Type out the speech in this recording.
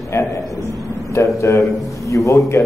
That you won't get.